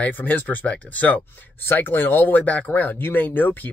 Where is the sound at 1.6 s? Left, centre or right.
Left.